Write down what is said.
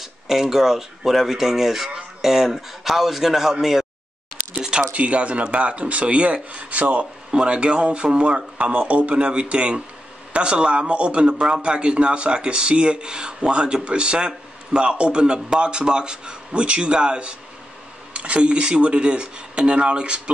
And girls, what everything is and how it's gonna help me. Just talk to you guys in the bathroom. So yeah, so when I get home from work, I'm gonna open everything. That's a lie. I'm gonna open the brown package now so I can see it 100%. But I'll open the box with you guys so you can see what it is, and then I'll explain.